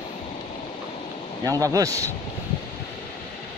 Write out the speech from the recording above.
Yang bagus.